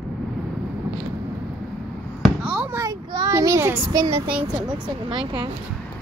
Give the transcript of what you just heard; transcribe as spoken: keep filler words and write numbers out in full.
Oh my god. He means like spin the thing so it looks like Minecraft.